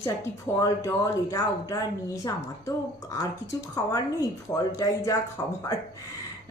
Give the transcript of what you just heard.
চারটি ফল টল এটা ওটা নিয়ে এসে, আমার তো আর কিছু খাওয়ার নেই, ফলটাই যা খাবার।